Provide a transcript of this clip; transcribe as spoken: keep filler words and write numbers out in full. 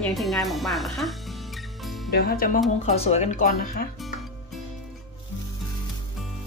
อย่างที่ง่ายมากๆนะคะ เดี๋ยวเราจะมาหุงข้าวสวยกันก่อนนะคะ